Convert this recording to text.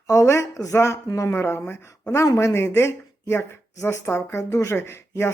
Але за номерами. Вона у мене йде як заставка. Дуже.